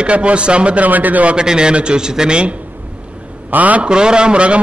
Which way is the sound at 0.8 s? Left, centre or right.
Right.